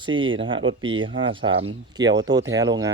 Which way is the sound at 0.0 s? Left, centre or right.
Centre.